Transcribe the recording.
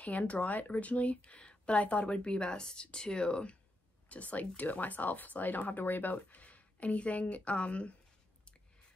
Hand draw it originally, but I thought it would be best to just like do it myself so I don't have to worry about anything.